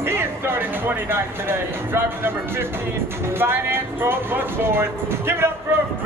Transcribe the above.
He is starting 29th today, driving number 15, Finance Pro Plus Ford. Give it up for